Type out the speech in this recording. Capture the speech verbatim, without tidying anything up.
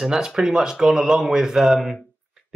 And that's pretty much gone along with um,